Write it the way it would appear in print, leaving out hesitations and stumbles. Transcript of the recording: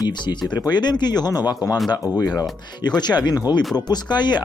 І всі ці три поєдинки його нова команда виграла. І хоча він голи пропускає,